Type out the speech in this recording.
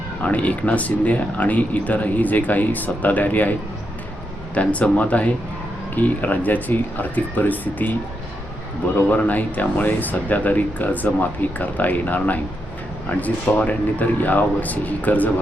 आणि एकनाथ शिंदे आणि इतरही जे काही सत्ताधारी आहेत त्यांचं मत आहे की राज्याची आर्थिक परिस्थिती बरोबर नाही, त्यामुळे सध्या तरी कर्जमाफी करता येणार नाही. अजित पवार यांनी तर यावर्षीही कर्ज.